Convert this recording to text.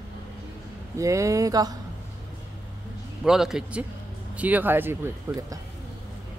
얘가 뭐라고 적혀있지? 뒤를 가야지 보이겠다.